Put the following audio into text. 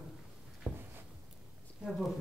Her.